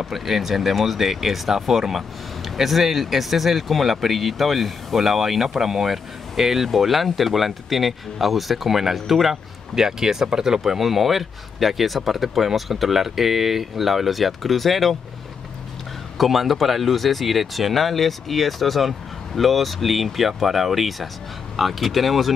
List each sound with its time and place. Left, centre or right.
0.0 s speech: centre
9.8 s speech: centre
10.6 s speech: centre
16.2 s speech: centre